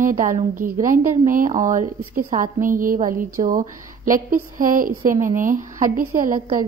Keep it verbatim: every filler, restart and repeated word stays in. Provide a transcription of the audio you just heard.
डालूंगी ग्राइंडर में और इसके साथ में ये वाली जो लेग पीस है इसे मैंने हड्डी से अलग कर।